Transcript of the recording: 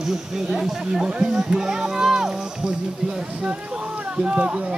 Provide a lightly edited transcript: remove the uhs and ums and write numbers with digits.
Geoffrey de Messigny-Ventoux pour la troisième place. Quelle bagarre.